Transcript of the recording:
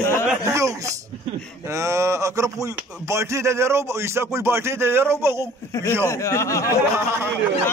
یوس. اکرب وی باټې د لرو، عیسی کوئی باټې د لرو بغو یو.